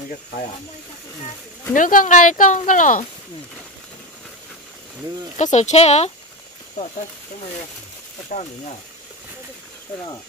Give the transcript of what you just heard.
Nước con gai con cái lò. Có sổ chế hả?